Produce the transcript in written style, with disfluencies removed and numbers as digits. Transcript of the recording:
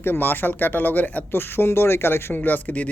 Martial ক্যাটালগের এত সুন্দর এই কালেকশনগুলো আজকে দিয়ে।